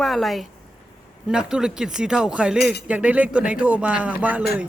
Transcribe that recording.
ว่าอะไร นักธุรกิจสีเทาขายเลข อยากได้เลขตัวไหนโทรมาหาว่าเลย